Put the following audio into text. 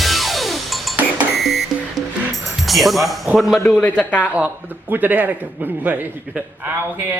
เกลียดวะ คนมาดูเลยจะกาออก กูจะได้อะไรกับมึงไหมอีกเลย โอเค